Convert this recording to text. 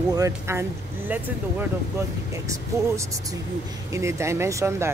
Word and letting the word of God be exposed to you in a dimension that